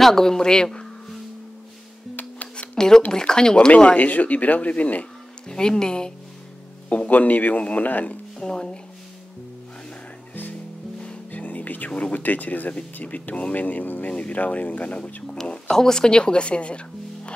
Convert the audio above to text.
Ntabwo bimureba. Rero buri kanya umutwe wanjye. Wamenye Ejo ibirahuri 4? 4. Ubwo ni 8000. None. Mana yanjye, se ni ibiki uri gutekereza bituma umena ibirahure bingana gutyo ku munsi? Ahubwo siko ngiye kugasezera.